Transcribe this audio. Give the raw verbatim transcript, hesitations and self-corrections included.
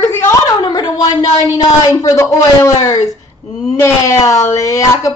Jersey auto number to one ninety-nine for the Oilers, Nail.